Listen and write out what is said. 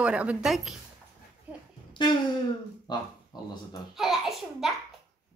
ورقة بدك؟ الله ستر. هلا إيش بدك؟